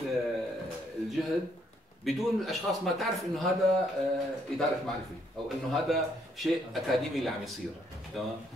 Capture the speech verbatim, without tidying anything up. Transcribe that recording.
الجهد بدون الأشخاص ما تعرف انه هذا إدارة معرفة أو انه هذا شيء أكاديمي اللي عم يصير، تمام.